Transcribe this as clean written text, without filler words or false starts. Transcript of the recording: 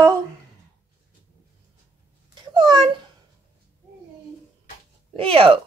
Come on. Leo.